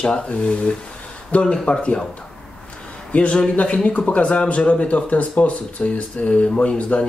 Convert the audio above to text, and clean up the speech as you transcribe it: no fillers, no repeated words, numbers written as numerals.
Dolnych partii auta. Jeżeli na filmiku pokazałem, że robię to w ten sposób, co jest moim zdaniem